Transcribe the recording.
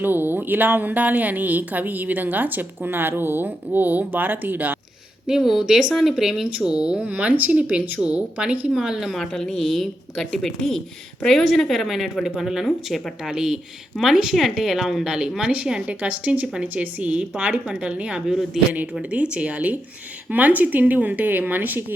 ఇలా ఉండాలి అని కవి ఈ విధంగా చెప్పుకున్నారు. ఓ భారతీయుడా, నీవు దేశాన్ని ప్రేమించు, మంచిని పెంచు, పనికి మాలిన మాటల్ని గట్టిపెట్టి ప్రయోజనకరమైనటువంటి పనులను చేపట్టాలి. మనిషి అంటే ఎలా ఉండాలి? మనిషి అంటే కష్టించి పనిచేసి పాడి పంటల్ని అభివృద్ధి అనేటువంటిది చేయాలి. మంచి తిండి ఉంటే మనిషికి.